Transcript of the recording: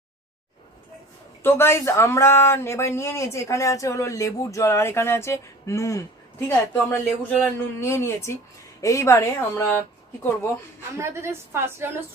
তো গাইজ আমরা এবার নিয়ে নিয়েছি, এখানে আছে হলো লেবুর জল আর এখানে আছে নুন, ঠিক আছে? তো আমরা লেবুর জল আর নুন নিয়ে নিয়েছি। এইবারে আমরা কি করব? আমরা তো জাস্ট ফার্স্ট রাউন্ডে।